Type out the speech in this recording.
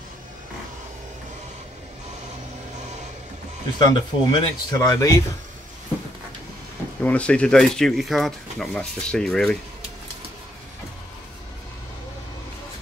Just under 4 minutes till I leave. You want to see today's duty card? Not much to see really.